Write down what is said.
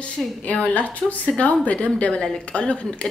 እሺ ይኸውላችሁ ስጋውን በደንብ ደበላልቄዋለሁ።